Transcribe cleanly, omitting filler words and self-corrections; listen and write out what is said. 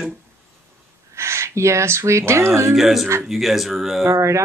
Yes, we do. Wow, you guys are. All right.